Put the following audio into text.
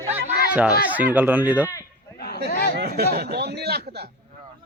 ચાલ, single run લીધો.